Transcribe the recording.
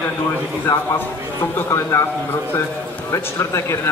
Důležitý zápas v tomto kalendářním roce ve čtvrtek.